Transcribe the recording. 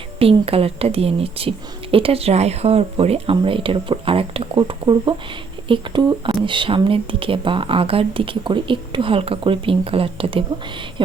Pink কালারটা দিয়ে নিচ্ছি। এটা ড্রাই হওয়ার পরে আমরা এটার উপর আর একটা কোট করব। একটু সামনের দিকে বা আগার দিকে করে একটু হালকা করে পিঙ্ক কালারটা দেব।